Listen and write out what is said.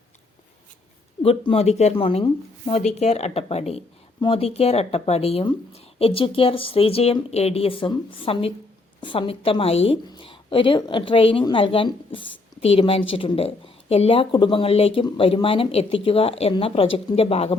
Good Modicare morning. Modicare Attappadi. Modicare അട്ടപ്പാടിയും Educare Sreejayam ADSും സംയുക്തമായി ഒരു training നൽകാൻ തീരുമാനിച്ചിട്ടുണ്ട്. എല്ലാ കുടുംബങ്ങളിലേക്കും വരുമാനം എത്തിക്കുക എന്ന പ്രൊജക്ടിന്റെ ഭാഗമായി.